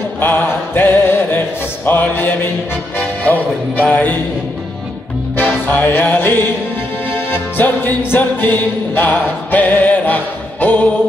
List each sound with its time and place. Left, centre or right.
0.2 s music: left
5.3 s music: left